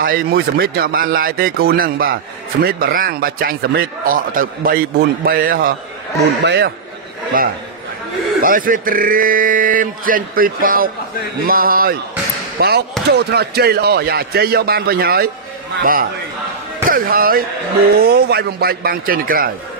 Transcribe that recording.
ហើយមួយសមិតខ្ញុំបានឡាយទេគូហ្នឹងបាទសមិតបារាំងបាទចាញ់សមិតអស់ទៅ3 4 B ហ៎4 B បាទបាទស្វីត្រៀមចេញពីប៉ោកមកហើយប៉ោកចូលថ្នាក់ជ័យល្អយ៉ាជ័យយកបានវិញហើយបាទទៅហើយបួវាយបំបែកបាំងចេញទៅក្រៅ។